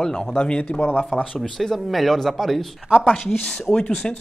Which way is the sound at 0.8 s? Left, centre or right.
Left.